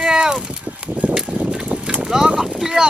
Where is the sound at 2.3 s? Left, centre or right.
Centre.